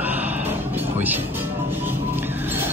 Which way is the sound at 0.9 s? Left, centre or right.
Centre.